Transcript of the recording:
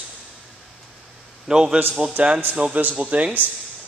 No visible dents, no visible dings.